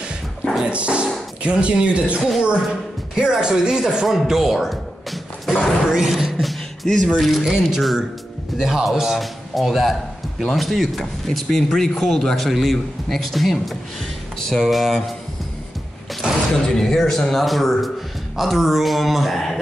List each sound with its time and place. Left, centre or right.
0.7 s speech: right
2.1 s a man's voice: centre
3.2 s speech: centre
5.9 s a man's voice: centre
16.2 s a sound: centre
16.6 s a man's voice: centre